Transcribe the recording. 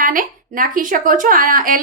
આને નાખી શકો છો. આ.